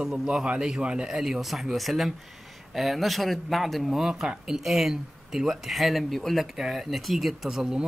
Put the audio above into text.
صلى الله عليه وعلى آله وصحبه وسلم. نشرت بعض المواقع الآن دلوقتي حالا بيقول لك نتيجة تظلمات.